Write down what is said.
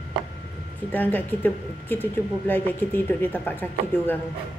Kita anggap kita cuba belajar, kita hidup di tapak kaki dia orang.